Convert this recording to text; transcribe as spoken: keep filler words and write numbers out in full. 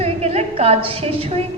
হয়ে গেলে, কাজ শেষ হয়ে।